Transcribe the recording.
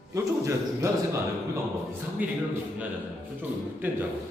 이쪽은 제가 중요하다 생각 안 해요. 우리가 뭐 2, 3mm 이런 거 중요하지 않아요. 저쪽에 묵된 작업.